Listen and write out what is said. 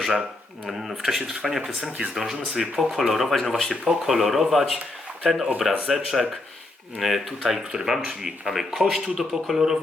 Że w czasie trwania piosenki zdążymy sobie pokolorować, no właśnie pokolorować ten obrazeczek tutaj, który mam, czyli mamy kościół do pokolorowania.